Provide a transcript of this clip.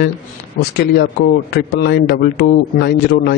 हैं उसके लिए आपको 9992290।